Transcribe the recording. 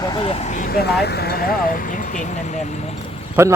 เราก็อยากตีไปหลายตัวแล้วเอาเก่งๆแน่นๆนะ เพิ่น